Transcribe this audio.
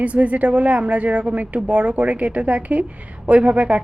ভেজিটেবলে আমরা যেরকম একটু বড় করে কেটে থাকি ওইভাবে।